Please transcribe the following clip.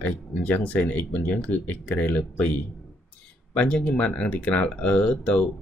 X អញ្ចឹង sin x របស់យើងគឺ x ការ៉េលើ2។ បាទអញ្ចឹងខ្ញុំបានអង់តិក្រាល e ទៅ។